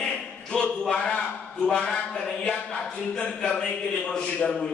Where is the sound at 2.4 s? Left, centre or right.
Centre.